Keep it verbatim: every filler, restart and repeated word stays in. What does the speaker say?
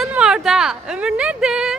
Mı orada? Ömür nerede?